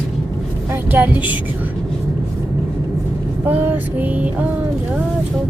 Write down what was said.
Heh, geldik şükür. Basri amca çok.